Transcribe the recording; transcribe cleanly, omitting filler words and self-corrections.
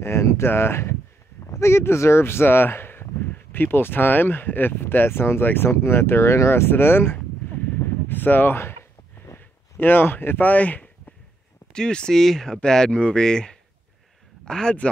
And I think it deserves people's time if that sounds like something that they're interested in. So, you know, if I do see a bad movie, odds